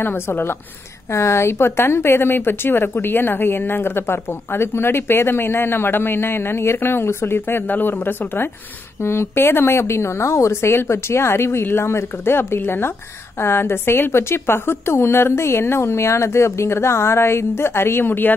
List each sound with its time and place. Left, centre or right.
0.0 s speech: left
1.1 s a woman's voice: left